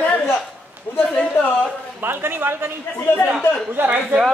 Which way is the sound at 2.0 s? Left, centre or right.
Right.